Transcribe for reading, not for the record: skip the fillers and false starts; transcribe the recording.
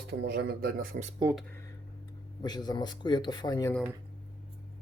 To możemy dodać na sam spód, bo się zamaskuje to fajnie nam.